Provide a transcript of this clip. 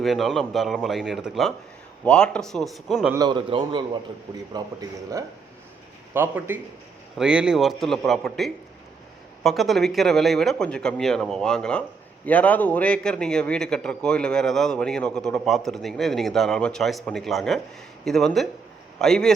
வேணாலும் நம்ம தாராளமாக லைன் எடுத்துக்கலாம். வாட்டர் சோர்ஸுக்கும் நல்ல ஒரு ground level water இருக்கக்கூடிய ப்ராப்பர்ட்டி. இதில் ப்ராப்பர்ட்டி ரியலி ஒர்த்துள்ள ப்ராப்பர்ட்டி. பக்கத்தில் விற்கிற விலையை விட கொஞ்சம் கம்மியாக நம்ம வாங்கலாம். யாராவது ஒரு ஏக்கர் நீங்கள் வீடு கட்டுறக்கோ இல்லை வேறு ஏதாவது வணிக நோக்கத்தோடு பார்த்துருந்தீங்கன்னா இது நீங்கள் தாராளமாக சாய்ஸ் பண்ணிக்கலாங்க. இது வந்து ஹைவே.